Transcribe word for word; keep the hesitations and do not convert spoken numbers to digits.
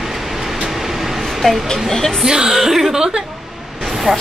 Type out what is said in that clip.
Fakeness. No, what?